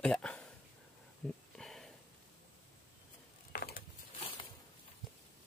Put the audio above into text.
Ya.